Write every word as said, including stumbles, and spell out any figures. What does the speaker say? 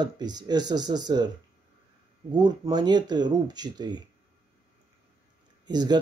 Надпись СССР. Гурт монеты рубчатый. Изготовлен.